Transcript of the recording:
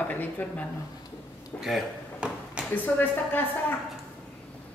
Papelito, hermano. ¿Qué? Eso de esta casa.